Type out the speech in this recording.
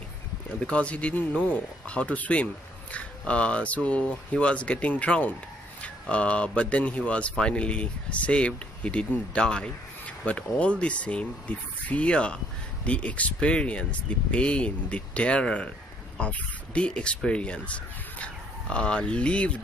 because he didn't know how to swim. So he was getting drowned. But then he was finally saved. He didn't die. But all the same, the fear, the experience, the pain, the terror of the experience lived.